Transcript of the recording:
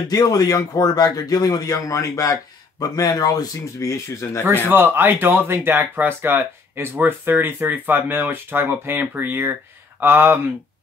Dealing with a young quarterback. They're dealing with a young running back. But, man, there always seems to be issues in that camp. First of all, I don't think Dak Prescott is worth 30, 35 million, which you're talking about paying per year.